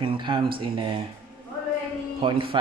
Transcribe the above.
Comes in a 0.5.